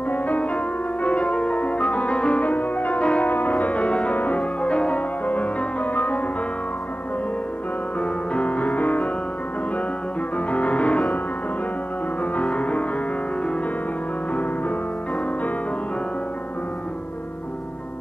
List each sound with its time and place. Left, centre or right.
0.1 s music: left
8.0 s music: left
10.3 s music: left
12.4 s music: left